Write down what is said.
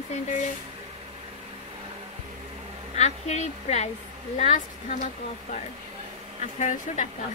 সেন্টারে আখেরি price, last ধামাকা অফার 1800 টাকা।